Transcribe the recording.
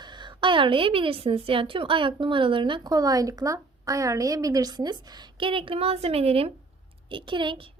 Ayarlayabilirsiniz. Yani tüm ayak numaralarına kolaylıkla ayarlayabilirsiniz. Gerekli malzemelerim iki renk.